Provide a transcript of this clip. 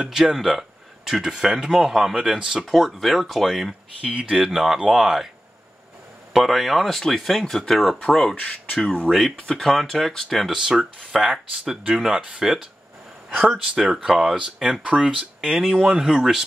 Agenda to defend Muhammad and support their claim he did not lie. But I honestly think that their approach to rape the context and assert facts that do not fit hurts their cause and proves anyone who